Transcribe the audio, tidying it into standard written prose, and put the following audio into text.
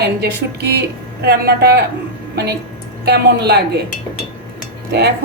যে শুটকি রান্নাটা মানে কেমন লাগে। তো এখন।